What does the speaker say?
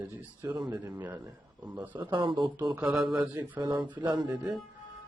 İlacı istiyorum dedim yani. Ondan sonra tamam doktor karar verecek falan filan dedi.